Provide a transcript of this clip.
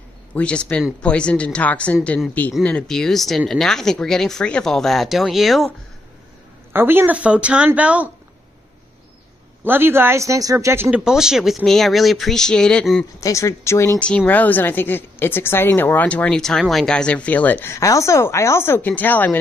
We've just been poisoned and toxined and beaten and abused, and now I think we're getting free of all that, don't you? Are we in the photon belt? Love you guys. Thanks for objecting to bullshit with me. I really appreciate it, and thanks for joining Team Rose. And I think it's exciting that we're onto our new timeline, guys. I feel it. I also can tell I'm going